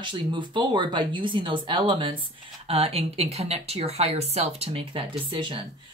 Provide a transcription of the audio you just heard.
Actually move forward by using those elements and connect to your higher self to make that decision.